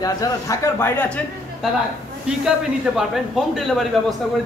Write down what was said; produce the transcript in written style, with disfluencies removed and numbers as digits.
আর যারা ঢাকার বাইরে আছেন তারা পিক আপে নিতে পারবেন, হোম ডেলিভারি ব্যবস্থা করে।